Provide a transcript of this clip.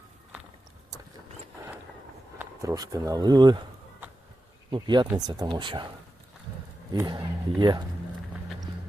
Трошки налили. Ну, п'ятниця, тому що і є.